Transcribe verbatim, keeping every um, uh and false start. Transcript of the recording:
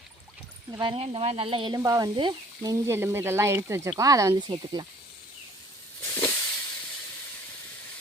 இங்கே பாருங்கள், இந்த மாதிரி நல்லா எலும்பாக வந்து நெஞ்சு எலும்பு இதெல்லாம் எடுத்து வச்சுருக்கோம். அதை வந்து சேர்த்துக்கலாம்.